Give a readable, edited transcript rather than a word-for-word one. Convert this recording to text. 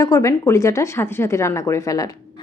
করবেন কলিজাটা সাথে সাথে রান্না করে ফেলার।